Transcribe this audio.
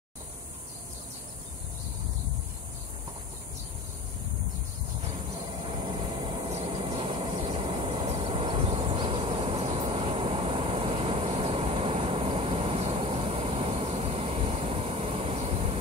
(no speech)